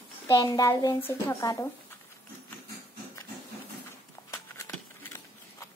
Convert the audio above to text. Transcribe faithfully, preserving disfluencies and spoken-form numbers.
টেনডাল pencil থকাটো।